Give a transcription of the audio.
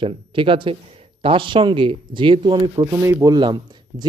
ঠিক আছে? তার সঙ্গে যেহেতু আমি প্রথমেই বললাম যে